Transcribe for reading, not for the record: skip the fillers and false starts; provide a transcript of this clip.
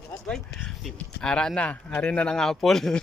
Ara na, ari na ng apple.